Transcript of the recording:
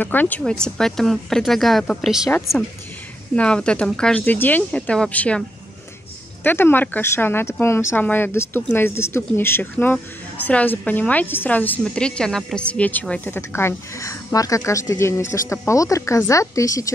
Заканчивается, поэтому предлагаю попрощаться на вот этом каждый день. Это вообще... Вот эта марка Ашана, это, по-моему, самая доступная из доступнейших. Но сразу понимаете, сразу смотрите, она просвечивает, эта ткань. Марка каждый день, если что, полуторка за 1000.